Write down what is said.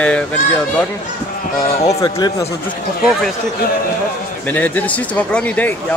Redigeret vloggen og overført klippen og sådan. Du skal passe på, for jeg skal klippe. Men det er det sidste for vloggen i dag. Jeg